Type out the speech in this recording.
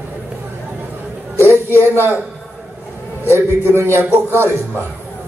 Έχει ένα επικοινωνιακό χάρισμα.